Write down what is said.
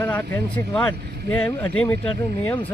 આ ફેન્સિંગ વાડ 2-2.5 મીટરનો નિયમ છે.